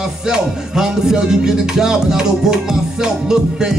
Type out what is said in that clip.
Myself. I'ma tell you get a job and I don't work myself. Look, fam.